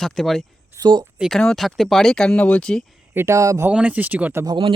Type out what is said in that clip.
থাকতে পারে। সো এখানেও থাকতে পারে, কেননা বলছি এটা ভগবানের সৃষ্টিকর্তা, ভগবান।